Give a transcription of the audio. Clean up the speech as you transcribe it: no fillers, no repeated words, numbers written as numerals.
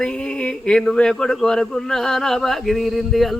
నువ్వే కొడుకు అనుకున్నా నా బాగి తీరింది.